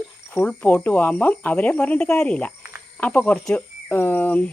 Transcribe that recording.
Full pot പോകുമ്പം അവരെ പറഞ്ഞിട്ട് കാര്യമില്ല. അപ്പോൾ കുറച്ച്.